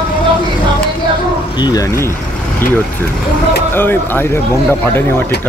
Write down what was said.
কি জানি কি হচ্ছে। ওই আইরে বোমটা ফাটেনি আমার ঠিকঠাক।